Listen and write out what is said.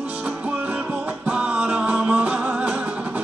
Un cuerpo para amar.